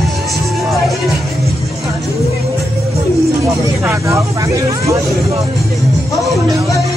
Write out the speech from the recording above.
Chicago.